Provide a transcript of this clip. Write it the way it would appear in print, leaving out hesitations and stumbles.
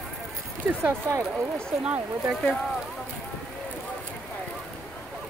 Just outside. Oh, what's so nice? Way back there.